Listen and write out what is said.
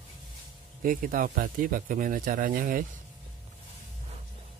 Oke, kita obati bagaimana caranya guys.